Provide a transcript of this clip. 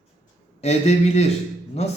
Edebilir. Nasıl?